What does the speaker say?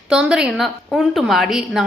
ತೊಂದರೆಯನ್ನ ಉಂಟು ಮಾಡಿ.